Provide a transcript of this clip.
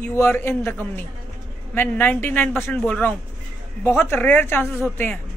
You are in the company. मैं 99% बोल रहा हूँ, बहुत रेयर चांसेस होते हैं।